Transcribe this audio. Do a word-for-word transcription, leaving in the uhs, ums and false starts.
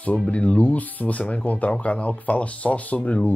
Sobre luz, você vai encontrar um canal que fala só sobre luz.